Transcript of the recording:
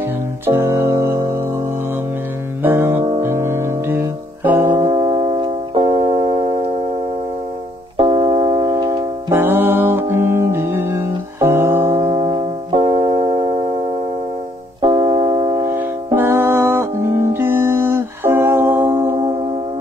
Can tell I'm in Mountain Dew Hell. Mountain Dew Hell. Mountain Dew Hell.